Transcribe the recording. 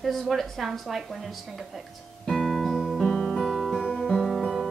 This is what it sounds like when it is fingerpicked.